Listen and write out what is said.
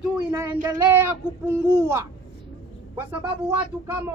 Tu inaendelea kupungua kwa sababu watu kama.